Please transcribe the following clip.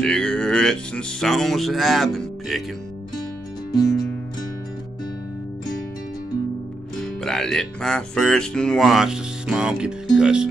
Cigarettes and songs that I've been picking. But I lit my first and watched the smoke get cussing.